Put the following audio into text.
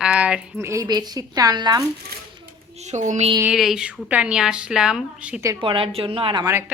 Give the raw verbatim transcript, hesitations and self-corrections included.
আর এই বেডশিটটা আনলাম, সৌমির এই শুটা নিয়ে আসলাম শীতের পরার জন্য, আর আমার একটা।